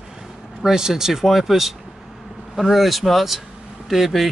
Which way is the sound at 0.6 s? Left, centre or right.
Centre.